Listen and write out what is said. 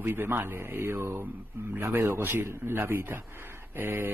Vive male, io la vedo così la vita.